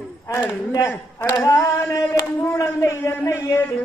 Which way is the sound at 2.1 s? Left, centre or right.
Left.